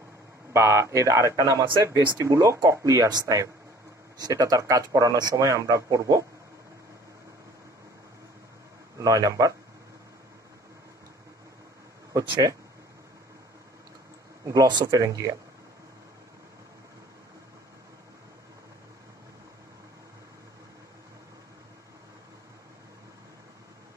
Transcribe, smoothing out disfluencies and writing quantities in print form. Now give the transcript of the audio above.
বা এর আরেকটা নাম আছে ভেস্টিবুলো ককলিয়ার স্নায়ু, সেটা তার কাজ পড়ানোর সময় আমরা পড়ব। 9 নাম্বার হচ্ছে গ্লসোফেরেঞ্জিয়াল।